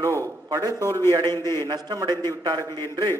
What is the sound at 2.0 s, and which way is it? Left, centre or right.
Speech, right.